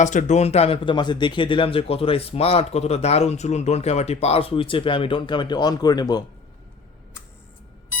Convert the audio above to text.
লাস্টে ড্রোনটা আমি আপনাদের মাঝে দেখিয়ে দিলাম যে কতটা স্মার্ট, কতটা দারুণ। চলুন ড্রোন ক্যামেরাটি পাওয়ার সুইচ চেপে আমি ড্রোন ক্যামেরাটি অন করে নেব।